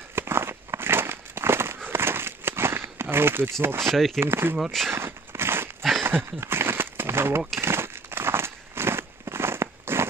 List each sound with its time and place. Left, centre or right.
0.1 s crumpling: right
1.9 s a sound: right
3.6 s speech: right
3.9 s speech: centre
4.2 s speech: right
4.9 s a sound: right